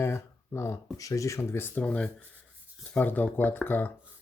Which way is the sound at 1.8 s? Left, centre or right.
Left.